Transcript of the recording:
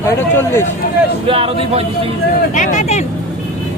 এটা 40। আরো 2 35। টাকা দেন।